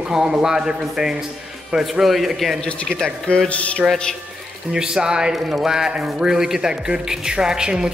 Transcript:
Call them a lot of different things, but it's really, again, just to get that good stretch in your side, in the lat, and really get that good contraction with